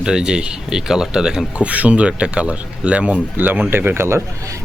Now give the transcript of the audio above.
এটার যে এই কালারটা দেখেন, খুব সুন্দর একটা colour, lemon lemon টাইপের কালার।